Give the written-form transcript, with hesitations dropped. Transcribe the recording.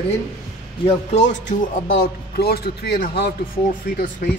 In, you have close to 3.5 to 4 feet of space.